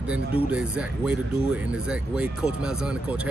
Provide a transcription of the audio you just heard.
Thing to do, the exact way to do it, and the exact way Coach Malzahn and Coach